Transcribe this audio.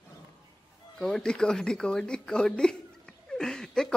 Kabaddi, kabaddi, kabaddi, kabaddi.